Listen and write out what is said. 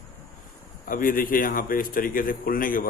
अब ये देखिए यहाँ पे इस तरीके से खुलने के बाद।